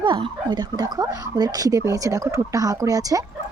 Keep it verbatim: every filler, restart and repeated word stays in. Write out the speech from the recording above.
ওই দেখো দেখো, ওদের খিদে পেয়েছে, দেখো ঠোঁটটা হা করে আছে।